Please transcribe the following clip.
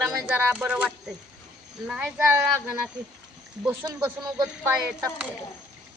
म्हणजे जरा बरं वाटतंय. नाही जाळ लागना की बसून बसून उगत पाय तापते.